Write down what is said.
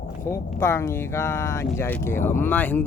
호빵이가 이제 이렇게 엄마 행동.